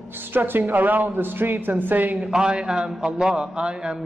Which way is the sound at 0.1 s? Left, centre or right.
Right.